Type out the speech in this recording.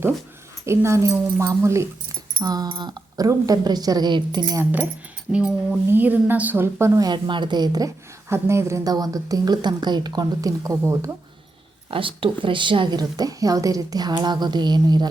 ಇನ್ನು ನೀವು ಮಾಮೂಲಿ ರೂಮ್ ಟೆಂಪ್ರೇಚರ್ಗೆ ಇಡ್ತೀನಿ ಅಂದರೆ ನೀವು ನೀರನ್ನು ಸ್ವಲ್ಪನೂ ಆ್ಯಡ್ ಮಾಡದೇ ಇದ್ದರೆ 15ರಿಂದ 1 ತಿಂಗಳ ತನಕ ಇಟ್ಕೊಂಡು ತಿನ್ಕೋಬೋದು. ಅಷ್ಟು ಫ್ರೆಶ್ ಆಗಿರುತ್ತೆ, ಯಾವುದೇ ರೀತಿ ಹಾಳಾಗೋದು ಏನೂ ಇರಲ್ಲ.